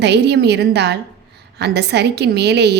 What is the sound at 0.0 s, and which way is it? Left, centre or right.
A woman's voice, right.